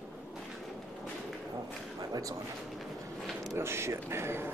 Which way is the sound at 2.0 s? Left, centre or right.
Right.